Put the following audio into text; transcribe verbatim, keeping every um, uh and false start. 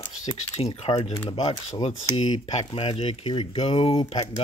sixteen cards in the box. So let's see. Pack magic. Here we go. Pack.